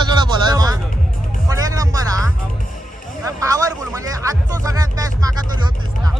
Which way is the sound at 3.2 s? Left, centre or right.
Centre.